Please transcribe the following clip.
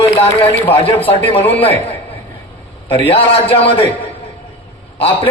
दानवे आणि भाजपसाठी म्हणून नाही, तर या राज्यामध्ये आपल्या.